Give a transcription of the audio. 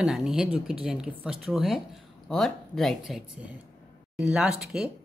बनानी है, जो कि डिजाइन की फर्स्ट रो है और राइट साइड से है। लास्ट के।